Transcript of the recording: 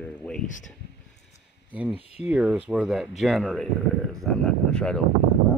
Waste. In here is where that generator is. I'm not going to try to open that.